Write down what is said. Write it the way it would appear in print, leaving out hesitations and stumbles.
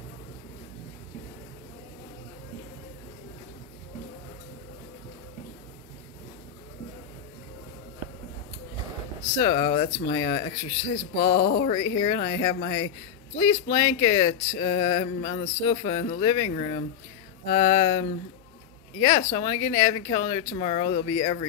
So that's my exercise ball right here, and I have my fleece blanket on the sofa in the living room. Yeah, so I want to get an advent calendar tomorrow. They'll be every